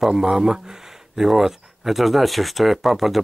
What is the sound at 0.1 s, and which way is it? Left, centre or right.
Speech, centre.